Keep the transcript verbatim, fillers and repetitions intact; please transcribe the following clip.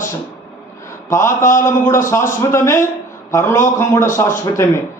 పాతాళము కూడా శాశ్వతమే, పరలోకం కూడా శాశ్వతమే.